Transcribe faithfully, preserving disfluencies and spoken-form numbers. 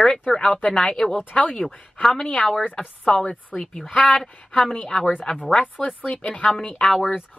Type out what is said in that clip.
It throughout the night, it will tell you how many hours of solid sleep you had, how many hours of restless sleep, and how many hours